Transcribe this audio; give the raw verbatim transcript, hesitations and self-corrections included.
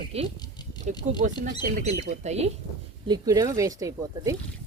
ఎక్కువ పోసినా కిందకి వెళ్ళిపోతాయి, లిక్విడ్ ఏమో వేస్ట్ అయిపోతుంది.